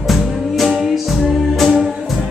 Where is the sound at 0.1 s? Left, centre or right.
Centre.